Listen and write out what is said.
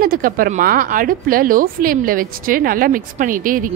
அதுக்கப்புறமா அடுப்பில் லோ ஃப்ளேமில் வச்சுட்டு நல்லா மிக்ஸ் பண்ணிகிட்டே இருங்க.